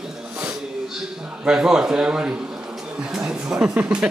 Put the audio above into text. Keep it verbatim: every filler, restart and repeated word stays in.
Vai forte, eh, Mari. Vai forte.